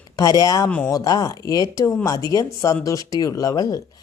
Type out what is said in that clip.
പരാമോദ ഏറ്റവും അധികം സന്തുഷ്ടിയുള്ളവൾ.